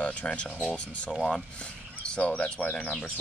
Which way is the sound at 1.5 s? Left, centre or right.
Left.